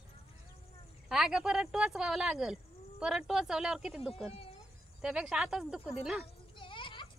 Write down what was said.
अगं परत टोचवावं लागल, परत टोचवल्यावर किती दुखन, त्यापेक्षा आताच दुखू दे ना.